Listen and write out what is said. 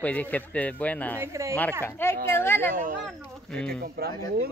Pues es que es buena marca. Es que duele la mano. Es que compramos uno.